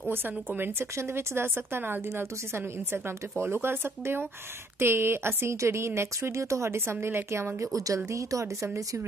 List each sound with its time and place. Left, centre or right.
0.1 s a woman's voice: right